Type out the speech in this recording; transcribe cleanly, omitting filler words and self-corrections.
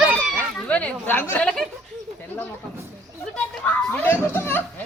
నువ్వే. తెల్ల ముఖం.